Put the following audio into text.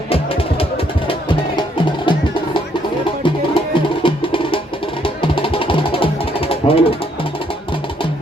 Hello.